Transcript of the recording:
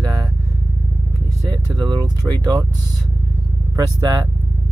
Can you see it? To the little three dots. Press that.